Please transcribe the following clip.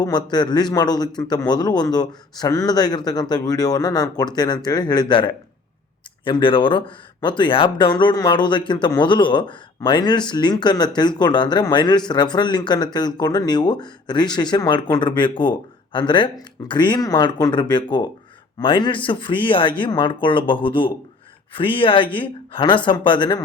ಮತ್ತು ರಿಲೀಸ್ ಮಾಡೋದಕ್ಕಿಂತ ಮೊದಲು ಒಂದು ಸಣ್ಣದಾಗಿರ್ತಕ್ಕಂಥ ವಿಡಿಯೋವನ್ನು ನಾನು ಕೊಡ್ತೇನೆ ಅಂತೇಳಿ ಹೇಳಿದ್ದಾರೆ MDರವರು. ಮತ್ತು ಆ್ಯಪ್ ಡೌನ್ಲೋಡ್ ಮಾಡುವುದಕ್ಕಿಂತ ಮೊದಲು ಮೈನಿಡ್ಸ್ ಲಿಂಕನ್ನು ತೆಗೆದುಕೊಂಡು, ಅಂದರೆ ಮೈನಿಡ್ಸ್ ರೆಫರಲ್ ಲಿಂಕನ್ನು ತೆಗೆದುಕೊಂಡು ನೀವು ರಿಜಿಸ್ಟ್ರೇಷನ್ ಮಾಡ್ಕೊಂಡಿರಬೇಕು, ಅಂದರೆ ಗ್ರೀನ್ ಮಾಡ್ಕೊಂಡಿರಬೇಕು. ಮೈನಿಡ್ಸ್ ಫ್ರೀಯಾಗಿ ಮಾಡಿಕೊಳ್ಳಬಹುದು, ಫ್ರೀಯಾಗಿ ಹಣ ಸಂಪಾದನೆ.